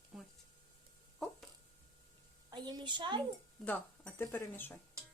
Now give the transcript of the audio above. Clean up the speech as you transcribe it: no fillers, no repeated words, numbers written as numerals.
Ось. Оп. А я мішаю? Да, а ти перемішай.